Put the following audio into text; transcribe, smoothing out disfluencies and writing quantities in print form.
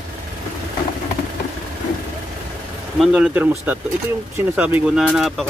Manual na thermostat. Ito yung sinasabi ko na napaka